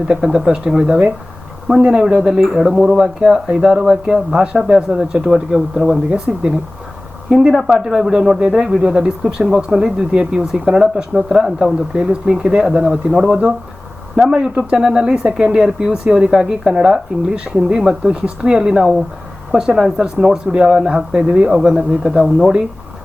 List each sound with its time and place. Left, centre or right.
0.1 s speech: centre
7.3 s speech: centre
22.2 s speech: centre